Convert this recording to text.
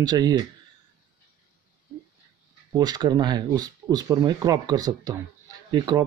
चाहिए, पोस्ट करना है, उस पर मैं क्रॉप कर सकता हूँ। ये क्रॉप।